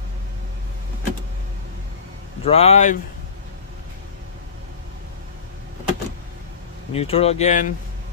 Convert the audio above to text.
Drive. Neutral again.